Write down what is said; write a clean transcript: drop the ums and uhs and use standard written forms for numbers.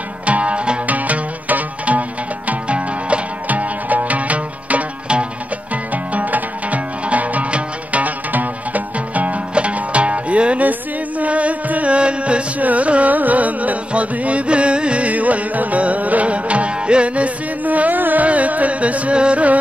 يا نسيم هات البشرة من حبيبي والأمارة، يا نسيم هات البشرة.